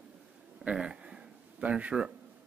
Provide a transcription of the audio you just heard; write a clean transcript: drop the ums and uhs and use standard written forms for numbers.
哎，但是。